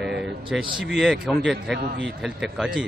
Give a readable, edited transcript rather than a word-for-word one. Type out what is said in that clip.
제12의 경제 대국이 될 때까지.